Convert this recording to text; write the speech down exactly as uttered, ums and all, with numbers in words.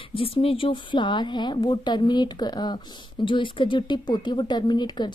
जिसमें जो फ्लावर है वो टर्मिनेट, जो इसका जो टिप होती है वो टर्मिनेट कर।